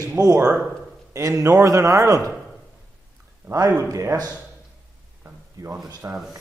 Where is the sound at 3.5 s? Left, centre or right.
Right.